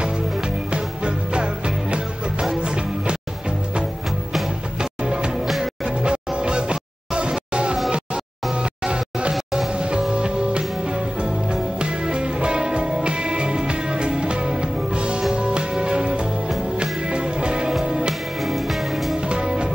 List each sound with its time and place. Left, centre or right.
0.7 s music: right
5.0 s music: right
9.3 s music: centre
9.7 s music: right
18.4 s music: centre
19.1 s music: right